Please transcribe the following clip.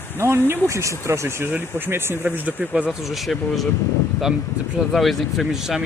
No nie musisz się troszczyć, jeżeli po śmierci nie trafisz do piekła za to, że tam ty przesadzałeś z niektórymi rzeczami.